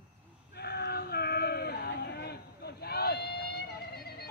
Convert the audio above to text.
Let's go, Dallas!